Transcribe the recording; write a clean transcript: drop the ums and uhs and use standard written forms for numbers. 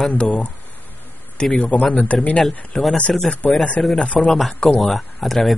Típico comando en terminal, lo van a poder hacer de una forma más cómoda a través.